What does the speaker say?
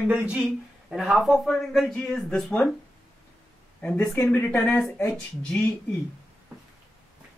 Angle G, and half of angle G is this one, and this can be written as HGE.